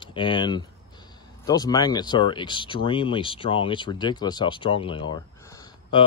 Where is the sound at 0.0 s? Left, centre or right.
Centre.